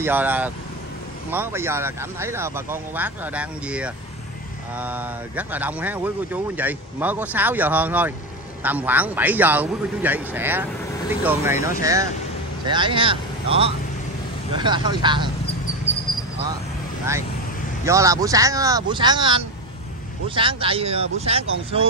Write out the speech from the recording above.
Giờ là mới bây giờ là cảm thấy là bà con cô bác là đang về rất là đông ha quý cô chú anh chị. Mới có 6 giờ hơn thôi, tầm khoảng 7 giờ quý cô chú anh chị sẽ cái tuyến đường này nó sẽ ấy ha. Đó. Đó, đây do là buổi sáng anh, buổi sáng tại buổi sáng còn sương.